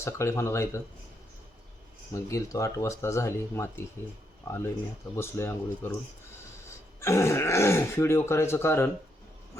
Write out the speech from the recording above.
सकाळी होणार आहे इथं. मग गेलतो, 8 वाजता झाली माती. हे आलोय मी आता, बसलोय आंघोळी करून. व्हिडिओ करायचं कारण.